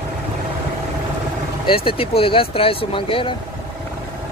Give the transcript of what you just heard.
Este tipo de gas trae su manguera.